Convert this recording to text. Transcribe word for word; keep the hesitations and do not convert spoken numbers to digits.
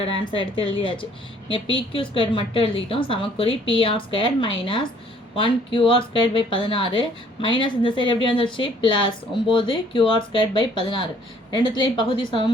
Answer எடுத்து எழுதியாச்சு. இங்கே பிக்யூ ஸ்கொயர் மட்டும் எழுதிக்கிட்டோம். சமக்குறி P R square minus one Q R square by பதினாறு. மைனஸ் இந்த சைடு எப்படி வந்துருச்சு? ப்ளஸ் ஒம்பது QR square by பதினாறு. ரெண்டுத்துலேயும் பகுதி சமம்.